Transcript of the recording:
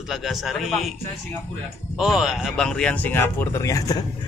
Telagasari. Saya Singapura ya. Oh, Bang Rian Singapura ternyata.